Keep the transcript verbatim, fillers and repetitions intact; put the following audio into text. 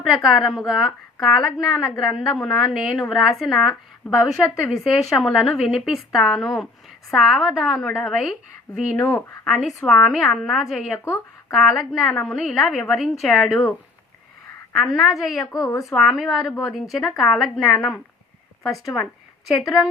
ప్రకారముగా కాలజ్ఞాన గ్రంథమున నేను వ్రాసిన భవిష్యత్తు విశేషములను వినిపిస్తాను, సావధానుడవై విను అని స్వామి అన్నాజయ్యకు కాలజ్ఞానమును ఇలా వివరించాడు. అన్నాజయ్యకు స్వామివారు బోధించిన కాలజ్ఞానం. ఫస్ట్ వన్, చతురంగ.